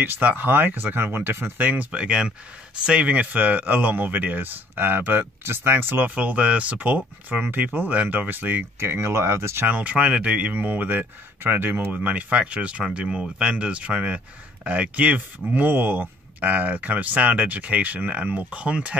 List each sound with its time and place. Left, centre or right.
0.0 s speech: right
6.0 s speech: right
8.7 s speech: right
9.7 s speech: right
11.9 s speech: right